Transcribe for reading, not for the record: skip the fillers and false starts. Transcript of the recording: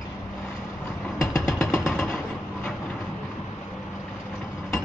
(no speech)